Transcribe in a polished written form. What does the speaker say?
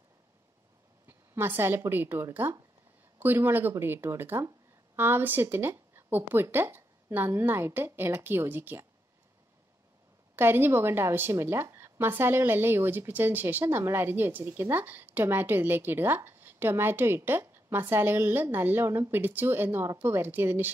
മസാലപ്പൊടി ഇട്ട് കൊടുക്കാം. കുരുമുളക് പൊടി ഇട്ട് കൊടുക്കാം. ആവശ്യത്തിന് ഉപ്പിട്ട് നന്നായിട്ട് ഇളക്കി യോജിക്കുക. കരിഞ്ഞു പോകേണ്ട ആവശ്യമില്ല. മസാലകളെല്ലാം യോജിപ്പിച്ചതിന് ശേഷം നമ്മൾ അരിഞ്ഞു വെച്ചിരിക്കുന്ന ടൊമാറ്റോ ഇതിലേക്ക് ഇടുക. ടൊമാറ്റോ ഇട്ട് മസാലകളിൽ നല്ലോണം പിടിച്ചു എന്ന് ഉറപ്പ് വരുത്തിയതിന്